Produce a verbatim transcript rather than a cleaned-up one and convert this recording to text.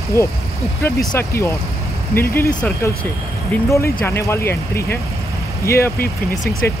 वो उत्तर दिशा की ओर नीलगिरी सर्कल से डिंडोली जाने वाली एंट्री है। ये अभी फिनिशिंग से।